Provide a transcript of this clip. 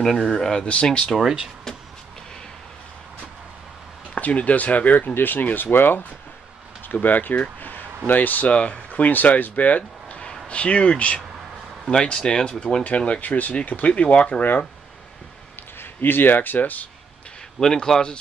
Under the sink storage. This unit does have air conditioning as well. Let's go back here. Nice queen size bed. Huge nightstands with 110 electricity. Completely walk around. Easy access. Linen closets.